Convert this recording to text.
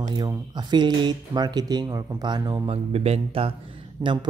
Yung affiliate marketing or kung paano magbebenta ng